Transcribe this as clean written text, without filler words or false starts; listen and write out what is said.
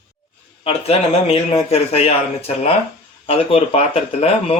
அடுத்ததாக நம்ம meal maker செய்ய ஆரம்பிச்சிடலாம். அதுக்கு ஒரு பாத்திரத்தில்